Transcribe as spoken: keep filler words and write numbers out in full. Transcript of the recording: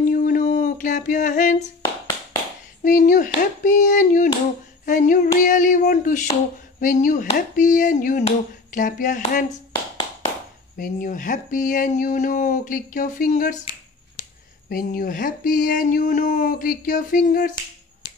You know, clap your hands. When you're happy and you know, and you really want to show. When you're happy and you know, clap your hands. When you're happy and you know, click your fingers. When you're happy and you know, click your fingers.